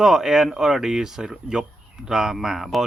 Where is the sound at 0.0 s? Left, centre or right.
Centre.